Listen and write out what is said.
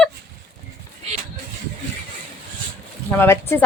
நம்ம வச்சு.